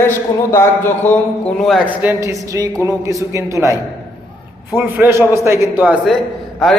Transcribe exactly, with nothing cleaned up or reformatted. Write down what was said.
কোনো দাগ জখম, কোনো অ্যাক্সিডেন্ট হিস্ট্রি, কোনো কিছু কিন্তু নাই, ফুল ফ্রেশ অবস্থায় কিন্তু আছে। আর।